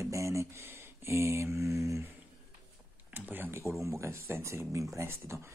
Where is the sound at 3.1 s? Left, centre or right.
Right.